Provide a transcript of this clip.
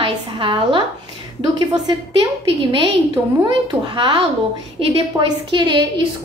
Mais rala do que você ter um pigmento muito ralo e depois querer